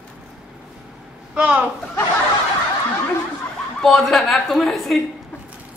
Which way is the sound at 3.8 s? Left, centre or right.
Centre.